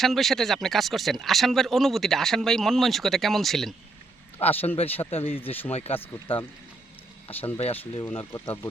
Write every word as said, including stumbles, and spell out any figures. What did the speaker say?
আসান ভাইয়ের সাথে যে আপনি কাজ করছেন, আসান ভাইয়ের অনুভূতিটা, আসান ভাই মন মানসিকতা কেমন ছিলেন? আসান ভাইয়ের সাথে আমি যে সময় কাজ করতাম, আসান ভাই আসলে ওনার কথা।